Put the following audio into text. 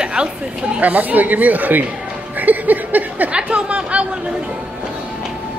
The outfit for these shoes. I still give me a hoodie. I told Mom I wanted a hoodie.